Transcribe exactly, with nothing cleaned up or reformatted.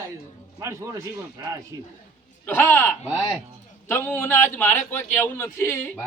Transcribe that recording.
મારી સોળ શી પણ ભલા શી. ડોહા, બાય. તો હું આજ મારે કોઈ કહેવું નથી.